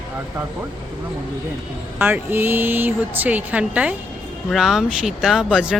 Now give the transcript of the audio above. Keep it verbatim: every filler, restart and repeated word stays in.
আর তারপর তোমরা মন্দিরে এন্ট্রি। আর এই হচ্ছে এইখানটায় রাম, সীতা, বজরং।